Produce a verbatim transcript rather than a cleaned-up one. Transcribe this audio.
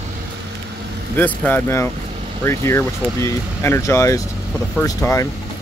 This pad mount right here, which will be energized for the first time.